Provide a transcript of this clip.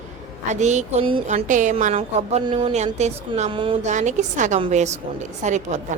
అది కొంచెం అంటే మనం కొబ్బరి నూనె ఎంత వేసుకున్నాము దానికి సగం వేసుకోండి, సరిపోద్ది.